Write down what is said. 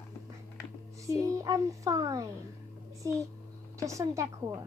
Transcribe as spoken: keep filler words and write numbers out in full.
See, I'm fine. See, just some decor.